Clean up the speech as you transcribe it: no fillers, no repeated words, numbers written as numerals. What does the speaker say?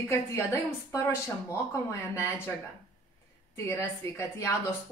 Sveikatiada jums paruošė mokomąją medžiagą. Tai yra Sveikatiados.